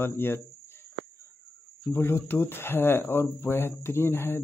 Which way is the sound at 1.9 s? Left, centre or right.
Left.